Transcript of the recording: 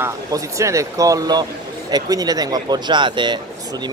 Posizione del collo, e quindi le tengo appoggiate su di me.